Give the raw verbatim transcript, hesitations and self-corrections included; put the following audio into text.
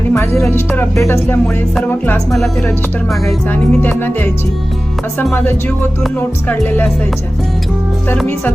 आणि माझे register update असल्यामुळे सर्व क्लास मला ते रजिस्टर मागायचं आणि मी त्यांना द्यायची. असं माझा जीव ओतून नोट्स काढलेल्या असायच्या. तर मी.